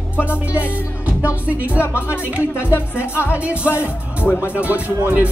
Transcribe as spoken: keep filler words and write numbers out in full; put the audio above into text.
Follow me then. Now see the glamour and the glitter, them say all is well. When man I go through only.